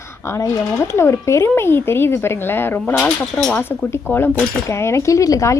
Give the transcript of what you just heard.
ஆனால் என் முகத்தில் ஒரு பெருமை தெரியுது பாருங்களேன். ரொம்ப நாளுக்கு அப்புறம் வாசல் கூட்டி கோலம் போட்டிருக்கேன். ஏன்னா கீழ் வீட்டில் காலி.